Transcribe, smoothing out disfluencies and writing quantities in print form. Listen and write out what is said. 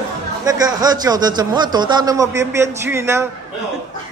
那个喝酒的怎么会躲到那么边边去呢？没有。